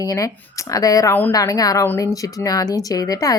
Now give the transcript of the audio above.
ഇങ്ങനെ, അതായത് റൗണ്ട് ആണെങ്കിൽ ആ റൗണ്ടിന് ചുറ്റിനും ആദ്യം ചെയ്തിട്ട്.